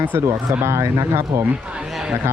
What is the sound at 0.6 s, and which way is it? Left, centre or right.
Speech, right.